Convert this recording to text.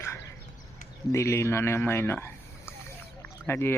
દિલ્હીનો ને એમાંયનો. હજી.